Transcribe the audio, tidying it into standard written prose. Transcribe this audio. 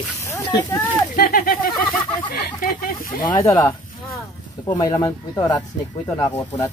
Mga idol ah. Ito po, may laman po ito, rat snake po ito, nakuha po natin.